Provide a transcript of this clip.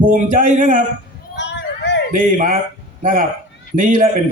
ภูมิใจนะครับ ดีมากนะครับ นี่แหละเป็น